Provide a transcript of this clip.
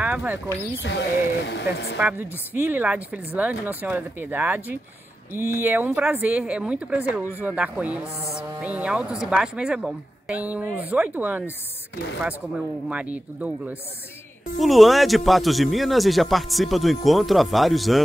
Com isso, participava do desfile lá de Felixlândia, Nossa Senhora da Piedade, e é um prazer, é muito prazeroso andar com eles. Tem altos e baixos, mas é bom. Tem uns 8 anos que eu faço com meu marido, Douglas. O Luan é de Patos de Minas e já participa do encontro há vários anos.